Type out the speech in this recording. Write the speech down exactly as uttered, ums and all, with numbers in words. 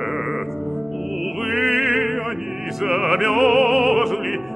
Увы, они замерзли.